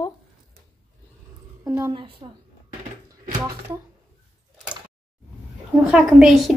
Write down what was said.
En dan even wachten. Nu ga ik een beetje